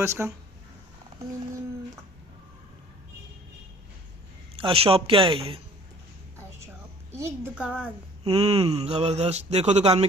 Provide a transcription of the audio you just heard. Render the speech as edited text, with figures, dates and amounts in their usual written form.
इसका? शॉप क्या है ये? शॉप, ये दुकान। ज़बरदस्त। देखो दुकान में।